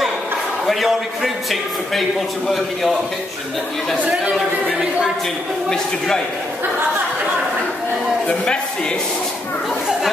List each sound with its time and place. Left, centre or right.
0.7 s a man's voice: centre
4.7 s a woman's voice: centre
5.7 s a man's voice: centre